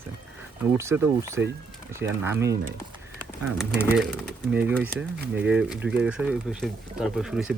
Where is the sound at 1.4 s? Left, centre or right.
Right.